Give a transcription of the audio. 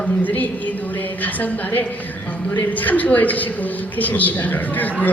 님들이 이 노래 가사말에 노래를 참 좋아해 주시고 계십니다. 그렇습니다. 이게 그